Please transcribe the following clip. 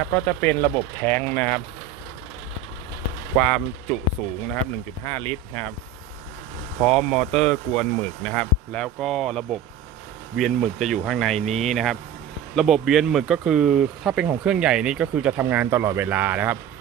ก็จะเป็นระบบแท้งนะครับ ความจุสูงนะครับ 1.5 ลิตรนะครับ พร้อมมอเตอร์กวนหมึกนะครับ แล้วก็ระบบ เวียนหมึกจะอยู่ข้างในนี้นะครับ ระบบเวียนหมึกก็คือถ้าเป็นของเครื่องใหญ่นี่ก็คือจะทำงานตลอดเวลานะครับ